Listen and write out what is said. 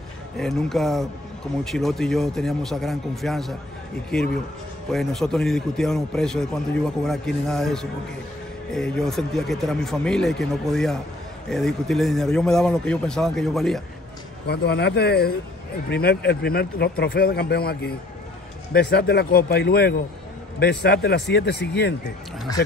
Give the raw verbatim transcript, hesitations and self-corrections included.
Eh, nunca, como Chilote y yo teníamos esa gran confianza, y Kirbio, pues nosotros ni discutíamos precios de cuánto yo iba a cobrar aquí ni nada de eso, porque eh, yo sentía que esta era mi familia y que no podía eh, discutirle dinero. Yo me daban lo que ellos pensaban que yo valía. Cuando ganaste el primer, el primer trofeo de campeón aquí, besaste la copa y luego besaste las siete siguientes. Se